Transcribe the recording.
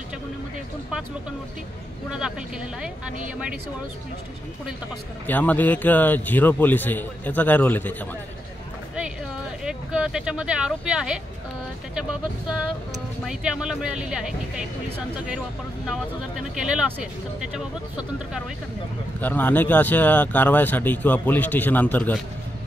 च्या गुन्ह्यामध्ये एकूण 5 लोकांवरती गुन्हा दाखल केलेला आहे आणि MIDC Waluj police station पुढील तपास करत आहे. त्यामध्ये एक झिरो पोलीस आहे, त्याचा काय रोल आहे त्याच्यामध्ये? नाही, एक त्याच्यामध्ये आरोपी आहे, त्याच्याबाबतचा माहिती आम्हाला मिळालेली आहे की काही पोलिसांचा गैरवापर नावाचं जर त्यानं केलेलं असेल तर त्याच्याबाबत स्वतंत्र कारवाई करण्यात येईल. कारण अनेक अशा कारवाईसाठी किंवा पोलीस स्टेशन अंतर्गत.